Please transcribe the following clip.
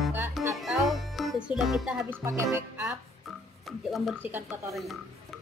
Atau sesudah kita habis pakai make up untuk membersihkan kotorannya.